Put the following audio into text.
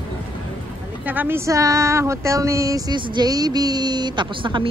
Balik na kami sa hotel ni Sis JB. Tapos na kami.